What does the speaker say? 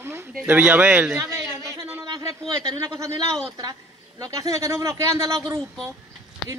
De Villaverde. Villaverde, entonces no nos dan respuesta, ni una cosa ni la otra. Lo que hacen es que nos bloquean de los grupos. Y